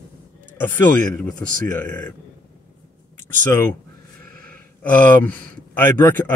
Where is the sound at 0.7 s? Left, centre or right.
Centre.